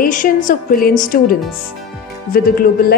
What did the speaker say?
Of brilliant students. With the globalization